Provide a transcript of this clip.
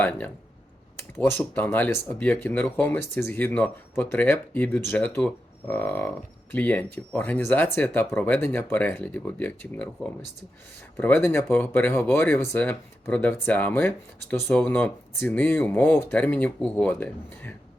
Пошук та аналіз об'єктів нерухомості згідно потреб і бюджету клієнтів, організація та проведення переглядів об'єктів нерухомості, проведення переговорів з продавцями стосовно ціни, умов, термінів угоди.